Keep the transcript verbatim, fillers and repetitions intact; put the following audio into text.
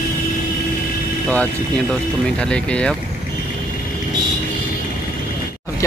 तो आ चुकी हैं दोस्तों मीठा लेके अब। अब क्या।